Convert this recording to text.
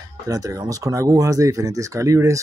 Te la entregamos con agujas de diferentes calibres.